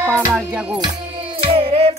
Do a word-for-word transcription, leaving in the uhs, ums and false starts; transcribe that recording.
पाला गया गो।